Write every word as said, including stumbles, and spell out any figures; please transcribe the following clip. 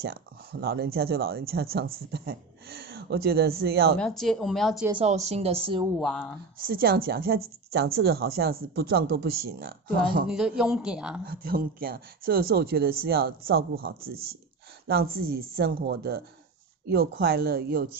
讲，老人家就老人家壮世代，我觉得是要我们要接我们要接受新的事物啊。是这样讲，现在讲这个好像是不撞都不行啊。对啊，你就勇敢啊，勇敢。所以说，我觉得是要照顾好自己，让自己生活的又快乐又。